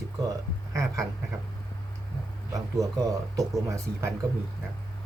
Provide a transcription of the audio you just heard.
ก็ 5,000 นะครับ บางตัวก็ตกลงมา 4,000 ก็มีนะครับ